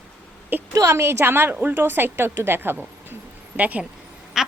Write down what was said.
একটু আমি এই জামার উল্টো সাইডটা একটু দেখাবো। দেখেন।